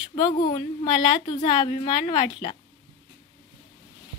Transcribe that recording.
बघून मला तुझा अभिमान वाटला.